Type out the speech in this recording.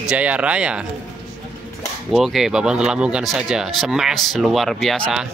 Jaya Raya. Oke, Babon lambungkan saja. Smash luar biasa.